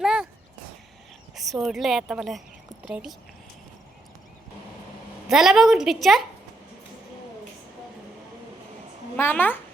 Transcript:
ना सोडलंय आता मला कुत्र्यानी. झाला बघून पिक्चर मामा?